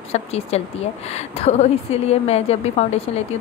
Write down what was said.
सब चीज़ चलती है। तो इसीलिए मैं जब भी फाउंडेशन लेती हूँ।